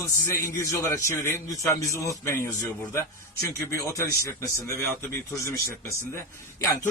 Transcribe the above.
Size İngilizce olarak çevireyim. Lütfen bizi unutmayın yazıyor burada. Çünkü bir otel işletmesinde veyahut da bir turizm işletmesinde yani.